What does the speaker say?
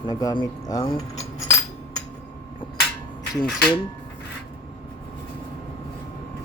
Na gamit ang sinsel.